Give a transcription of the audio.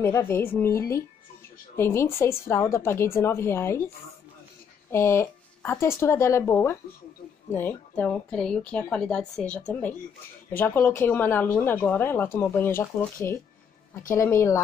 Primeira vez, Mili. Tem 26 fraldas, paguei R$ 19. A textura dela é boa, né? Então, creio que a qualidade seja também. Eu já coloquei uma na Luna agora, ela tomou banho, eu já coloquei. Aqui ela é meio.